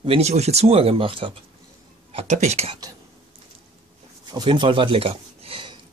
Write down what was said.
Wenn ich euch jetzt Hunger gemacht habe, habt ihr Pech gehabt. Auf jeden Fall war es lecker.